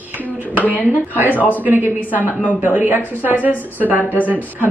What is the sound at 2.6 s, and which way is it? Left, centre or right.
Speech, right.